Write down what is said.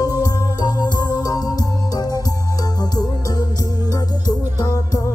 Ho kuv ncig ncig thiab kuv tos tos.